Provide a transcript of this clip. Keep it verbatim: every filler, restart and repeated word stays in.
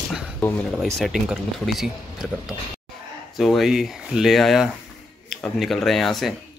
दो मिनट भाई सेटिंग कर लूँ थोड़ी सी, फिर करता हूँ। तो भाई ले आया, अब निकल रहे हैं यहाँ से।